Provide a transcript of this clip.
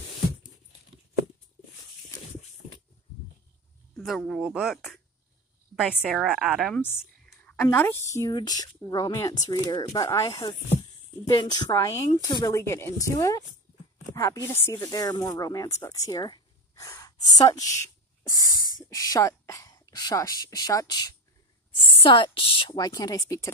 The Rulebook by Sarah Adams. I'm not a huge romance reader, but I have been trying to really get into it. Happy to see that there are more romance books here. Why can't I speak today?